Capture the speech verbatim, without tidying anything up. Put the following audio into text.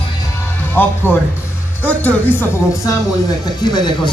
Akkor öttől vissza fogok számolni nektek, kimegyek az